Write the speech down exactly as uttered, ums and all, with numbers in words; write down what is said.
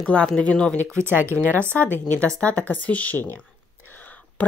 Главный виновник вытягивания рассады – недостаток освещения.